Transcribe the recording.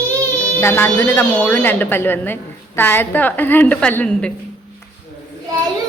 നന്ദുവിന്റെ മോളും രണ്ട് പല്ല് വന്ന്, താഴത്തെ രണ്ട് പല്ലുണ്ട്.